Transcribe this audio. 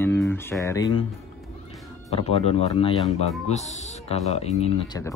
Sharing perpaduan warna yang bagus kalau ingin ngecat.